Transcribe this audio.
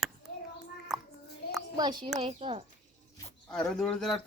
બસ એક. અરે દોડ જરા.